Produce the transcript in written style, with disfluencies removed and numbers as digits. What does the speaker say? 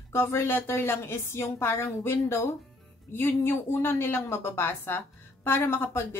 Cover letter lang is yung parang window, yun yung una nilang mababasa para makapag